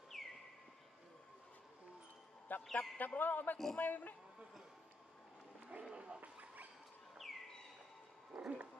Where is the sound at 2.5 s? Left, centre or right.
Left.